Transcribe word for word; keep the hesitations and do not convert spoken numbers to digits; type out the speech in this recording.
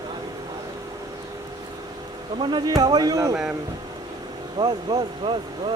Tamannaah ji, how are you? Ma'am. बस बस बस बस।